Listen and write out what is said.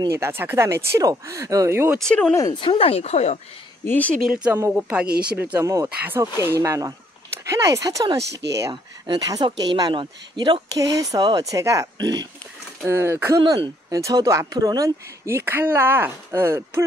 자, 그 다음에 7호. 요 7호는 상당히 커요. 21.5 곱하기 21.5 5개 2만원. 하나에 4,000원씩이에요. 5개 2만원. 이렇게 해서 제가 금은 저도 앞으로는 이 칼라.